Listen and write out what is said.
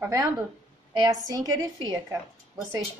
Tá vendo? É assim que ele fica. Vocês